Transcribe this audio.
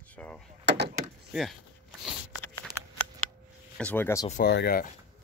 So yeah, that's what I got so far. I got